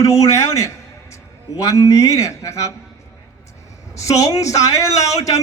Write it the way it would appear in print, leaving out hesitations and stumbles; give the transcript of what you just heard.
ดูแล้วเนี่ย วันนี้เนี่ยนะครับ สงสัยเราจะ